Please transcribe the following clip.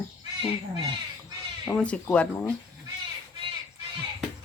ว่ามันสิกวนมั้ง